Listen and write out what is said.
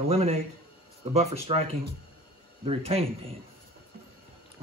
Eliminate the buffer striking the retaining pin.